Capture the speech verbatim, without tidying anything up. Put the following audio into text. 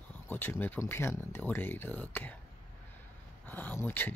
꽃을 몇 번 피웠는데 올해 이렇게 아무 철.